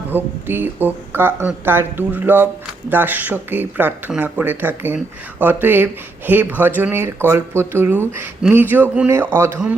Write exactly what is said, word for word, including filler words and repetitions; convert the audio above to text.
ভক্তি ও তার দুর্লভ দাস্যকেই প্রার্থনা করে থাকেন। অতএব হে ভজনের কল্পতরু, নিজ গুণে অধম।